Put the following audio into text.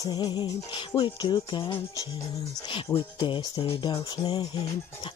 Same. We took our chance, we tested our flame.